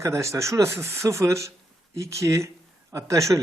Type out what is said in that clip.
Arkadaşlar şurası 0, 2, hatta şöyle.